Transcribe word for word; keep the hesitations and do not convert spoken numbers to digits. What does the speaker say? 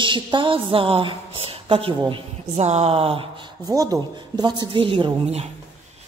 Счета за, как его, за воду двадцать две лиры у меня.